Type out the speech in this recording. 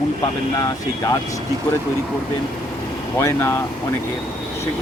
ফুল পাবেন না, সেই গাছ কী করে তৈরি করবেন হয় না অনেকের, সেগুলো।